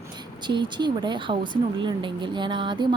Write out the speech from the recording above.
ചേച്ചി ഇവിടെ ഹൗസിനുള്ളിലുണ്ടെങ്കിൽ ഞാൻ ആദ്യം.